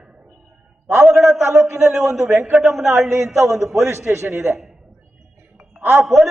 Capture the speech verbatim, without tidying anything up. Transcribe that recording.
ಪಾವಗಡ ತಾಲೂಕಿನಲ್ಲಿ ಒಂದು ವೆಂಕಟಮ್ಮನಹಳ್ಳಿ ಅಂತ ಒಂದು ಪೊಲೀಸ್ ಸ್ಟೇಷನ್ ಇದೆ. ಆ ಪೊಲೀಸ್.